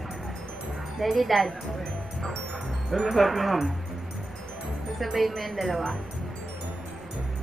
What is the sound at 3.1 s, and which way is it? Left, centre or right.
Speech, centre.